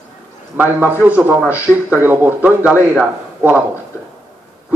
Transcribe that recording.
Ma il mafioso fa una scelta che lo porta o in galera o alla morte.